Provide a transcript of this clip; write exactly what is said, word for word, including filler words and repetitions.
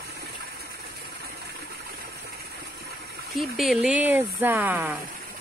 Que beleza!